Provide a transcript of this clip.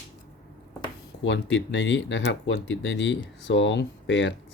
ควรติดในนี้นะครับ ควรติดในนี้ 2 8